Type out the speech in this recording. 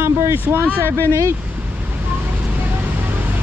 Number is 178.